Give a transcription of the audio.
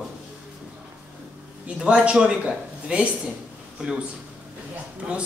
И два човика 200 плюс. Плюс.